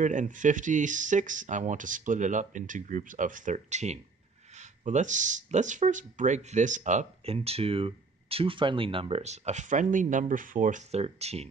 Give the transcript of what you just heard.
156, I want to split it up into groups of 13. Well, let's first break this up into two friendly numbers. A friendly number for 13.